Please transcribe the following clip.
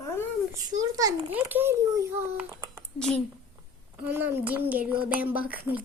Anam, şurada ne geliyor ya? Cin. Anam, cin geliyor, ben bakmayacağım.